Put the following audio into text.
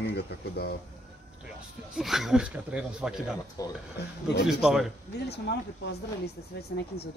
Tako da. To jasno, ja sam vojska, treniram svaki dan. Dok svi spavaju. Videli smo malo pre, pozdravili ste se već sa nekim.